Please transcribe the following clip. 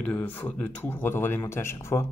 De tout redémonter à chaque fois.